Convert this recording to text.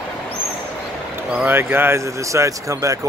All right, guys, I decided to come back.